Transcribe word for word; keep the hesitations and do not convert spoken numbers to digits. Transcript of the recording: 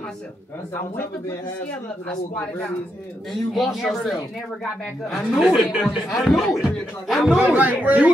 Myself. I went to put the scale up. I squatted down. And you lost yourself. never, And never got back up. I knew it. I knew it. I knew it. You.